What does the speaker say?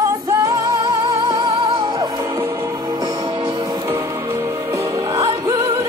얼굴.